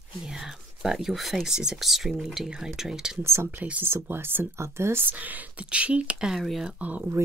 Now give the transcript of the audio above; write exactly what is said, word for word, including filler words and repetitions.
Yeah, but your face is extremely dehydrated and some places are worse than others. The cheek area are really